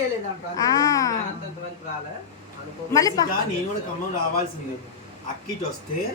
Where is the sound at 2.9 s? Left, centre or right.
Centre.